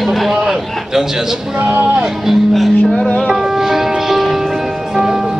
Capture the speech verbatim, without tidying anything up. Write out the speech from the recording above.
Don't judge me. Shut up.